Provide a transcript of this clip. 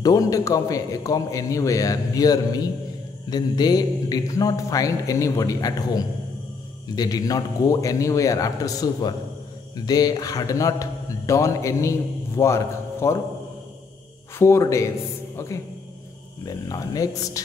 Don't come anywhere near me. Then they did not find anybody at home. They did not go anywhere after supper. They had not done any work for 4 days. Okay. Then now next.